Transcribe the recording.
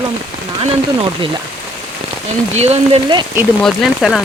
ನಾನಂತೂ ನೋಡಲಿಲ್ಲ ನನ್ನ ಜೀವನದಲ್ಲೇ, ಇದು ಮೊದಲನೇ ಸಲ.